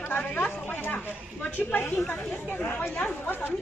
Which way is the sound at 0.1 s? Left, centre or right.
Left.